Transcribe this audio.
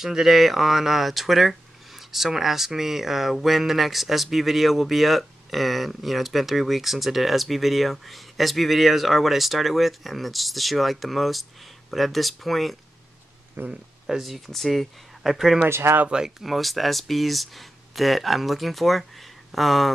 Today on Twitter, someone asked me when the next SB video will be up, and you know, it's been 3 weeks since I did an SB video. SB videos are what I started with, and it's the shoe I like the most. But at this point, I mean, as you can see, I pretty much have like most of the SBs that I'm looking for.